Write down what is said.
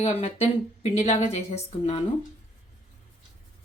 మెత్తని పిండిలాగా చేసేసుకున్నాను.